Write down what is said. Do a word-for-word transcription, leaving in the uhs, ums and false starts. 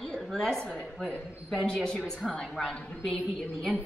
Well, that's what, what Benji yesterday was calling Rhonda, the baby and the infant.